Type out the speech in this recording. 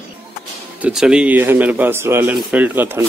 तो चलिए, ये है मेरे पास रॉयल एनफील्ड का।